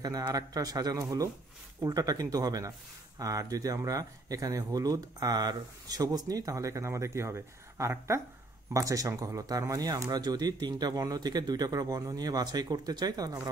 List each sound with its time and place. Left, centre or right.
0.3 s speech: right
8.7 s speech: right